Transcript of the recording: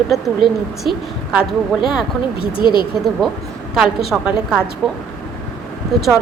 ওটা তুলে নিচ্ছি, কাচবো বলে এখনই ভিজিয়ে রেখে দেবো, কালকে সকালে কাচবো। তো চলো।